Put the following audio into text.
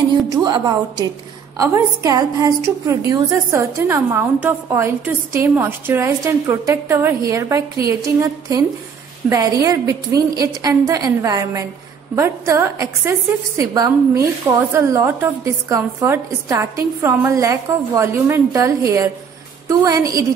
You do about it? Our scalp has to produce a certain amount of oil to stay moisturized and protect our hair by creating a thin barrier between it and the environment. But the excessive sebum may cause a lot of discomfort, starting from a lack of volume and dull hair to an